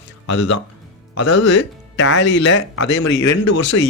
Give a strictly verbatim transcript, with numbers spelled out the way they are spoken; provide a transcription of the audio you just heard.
அதுதான். அதாவது டேலியில் அதே மாதிரி ரெண்டு வருஷம்.